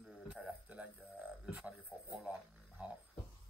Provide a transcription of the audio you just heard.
Du tilrettelegger ut fra de forholdene en har.